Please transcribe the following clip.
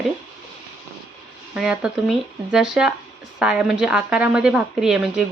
आणि आता तुम्ही जशा म्हणजे आकारामध्ये भाकरी आहे, म्हणजे.